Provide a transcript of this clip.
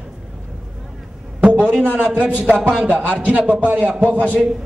Που μπορεί να ανατρέψει τα πάντα, αρκεί να το πάρει απόφαση.